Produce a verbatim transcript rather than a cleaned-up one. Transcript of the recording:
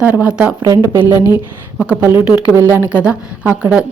తర్వాత ఫ్రెండ్ పెళ్ళని ఒక పల్లెటూరుకి వెళ్ళాను కదా, అక్కడ.